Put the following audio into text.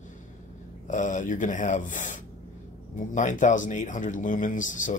You're going to have 9,800 lumens, so